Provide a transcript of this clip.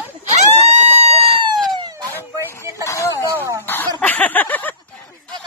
Parang virgin lang yun.